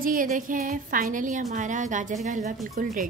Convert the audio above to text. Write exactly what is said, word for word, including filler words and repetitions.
जी ये देखें, फाइनली हमारा गाजर का हलवा बिल्कुल रेडी।